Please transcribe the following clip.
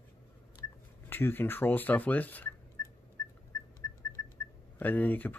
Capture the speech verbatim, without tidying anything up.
to control stuff with. And then you could